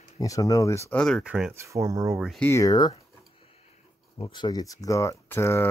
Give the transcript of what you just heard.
And so now this other transformer over here looks like it's got